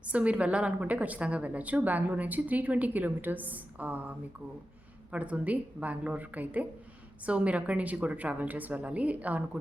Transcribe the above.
So మీరు వెళ్ళాలనుకుంటే ఖచ్చితంగా వెళ్ళొచ్చు. బెంగళూరు నుంచి 320 కిలోమీటర్స్ మీకు పడుతుంది బెంగళూరుకి అయితే. సో మీరు అక్కడి నుంచి కూడా ట్రావెల్ చేసి వెళ్ళాలి అనుకుంటే.